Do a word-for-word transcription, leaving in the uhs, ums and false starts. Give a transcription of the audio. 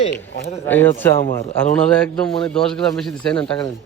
এই হচ্ছে আমার। আর ওনারা একদম মানে দশ গ্রাম বেশি দিচ্ছে। না, টাকা নেন।